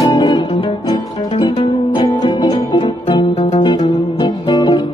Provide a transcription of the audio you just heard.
(no speech)